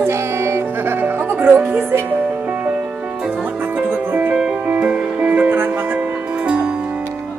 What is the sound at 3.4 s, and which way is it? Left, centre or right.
Music, right.